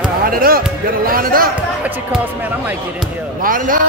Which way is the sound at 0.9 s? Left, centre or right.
Right.